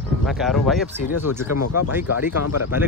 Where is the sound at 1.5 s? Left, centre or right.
Left.